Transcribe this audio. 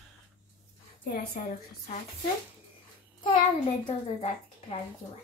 Teraz ja Teraz będą dodatki prawdziwe.